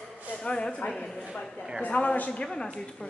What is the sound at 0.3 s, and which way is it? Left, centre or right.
Speech, left.